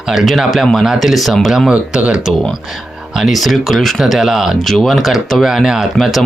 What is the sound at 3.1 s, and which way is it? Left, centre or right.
Speech, centre.